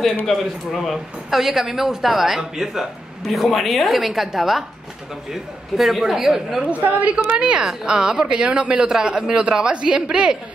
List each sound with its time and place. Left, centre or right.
0.3 s a woman's voice: centre
1.3 s a woman's voice: centre
3.3 s a woman's voice: centre
6.7 s a woman's voice: right
7.3 s a woman's voice: right